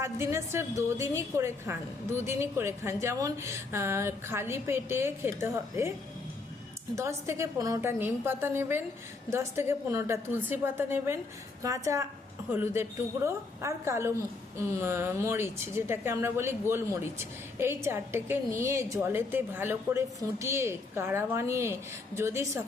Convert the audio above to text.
7 দিনের স্রেফ দুদিনই করে খান, দুদিনই করে খান। যেমন খালি পেটে খেতে হবে। 10 থেকে 15টা নিম পাতা নেবেন, 10 থেকে 15টা তুলসী পাতা নেবেন, কাঁচা হলুদের টুকরো আর কালো মরিচ, যেটাকে আমরা বলি গোলমরিচ, এই চারটেকে নিয়ে জলেতে ভালো করে ফুটিয়ে কাড়া বানিয়ে যদি